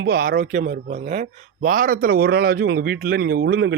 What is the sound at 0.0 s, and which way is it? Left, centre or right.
Speech, right.